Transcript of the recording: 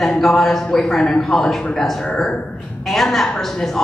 Than goddess boyfriend and college professor, and that person is